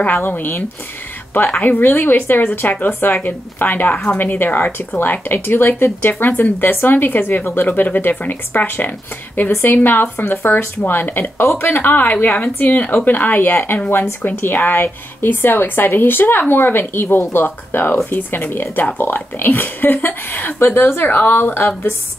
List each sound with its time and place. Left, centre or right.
0.3 s speech: left